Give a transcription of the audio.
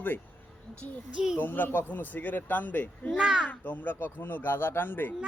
জি। তোমরা কখনো সিগারেট টানবে? না। তোমরা কখনো গাঁজা টানবে?